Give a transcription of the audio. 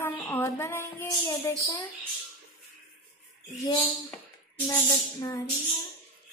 हम और बनाएंगे। ये देखें, ये मैं बना रही हूँ।